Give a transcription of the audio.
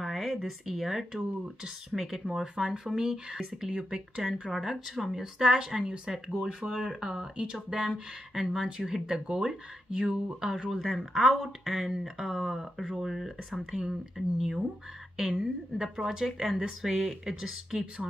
This year to just make it more fun for me. Basically, you pick 10 products from your stash and you set goal for each of them, and once you hit the goal, you roll them out and roll something new in the project, and this way it just keeps on.